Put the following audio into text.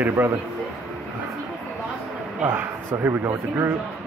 Brother. So here we go with the group.